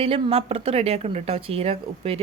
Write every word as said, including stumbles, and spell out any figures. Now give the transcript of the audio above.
ഉമ്മ അപ്പുറത്ത് റെഡിയാക്കുന്നുണ്ട് കേട്ടോ ചീര ഉപ്പേരി.